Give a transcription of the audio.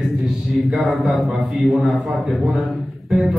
Este și garantat va fi una foarte bună pentru